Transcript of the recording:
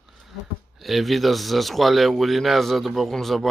Evită să se scoale, urinează după cum se poate.